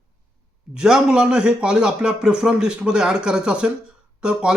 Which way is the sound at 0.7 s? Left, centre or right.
Centre.